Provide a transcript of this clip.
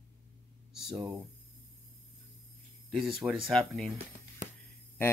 So this is what is happening.